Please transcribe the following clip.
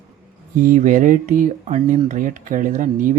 ಈ ವೆರೈಟಿ ಹಣ್ಣಿನ ರೇಟ್ ಕೇಳಿದ್ರೆ ನೀವೇ.